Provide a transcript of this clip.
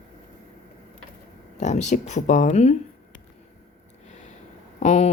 다음 19번.